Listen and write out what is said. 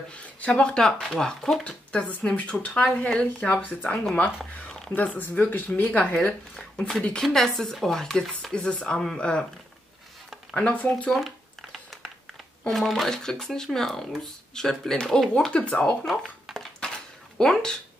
Ich habe auch da, oh, guckt, das ist nämlich total hell. Hier habe ich es jetzt angemacht und das ist wirklich mega hell. Und für die Kinder ist es, oh, jetzt ist es am andere Funktion. Oh Mama, ich krieg's nicht mehr aus. Ich werde blind. Oh, rot gibt's auch noch. Und